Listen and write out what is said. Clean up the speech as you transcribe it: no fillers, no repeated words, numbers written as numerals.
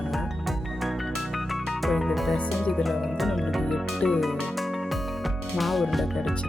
இப்போ இது பிசைஞ்சதில் வந்து நம்மளுக்கு 8 மாவு உருண்டை கிடச்சிது.